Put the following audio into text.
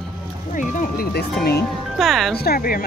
Wait, you don't do this to me. Why? Strawberry.